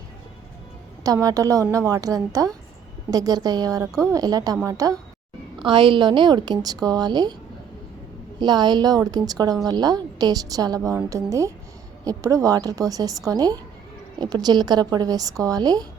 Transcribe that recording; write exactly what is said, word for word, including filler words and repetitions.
టమాటాలో ఉన్న వాటర్ అంతా దగ్గరకు అయ్యే వరకు ఇలా టమాటా ఆయిల్లోనే ఉడికించుకోవాలి. ఇలా ఆయిల్లో ఉడికించుకోవడం వల్ల టేస్ట్ చాలా బాగుంటుంది. ఇప్పుడు వాటర్ పోసేసుకొని ఇప్పుడు జీలకర్ర పొడి వేసుకోవాలి.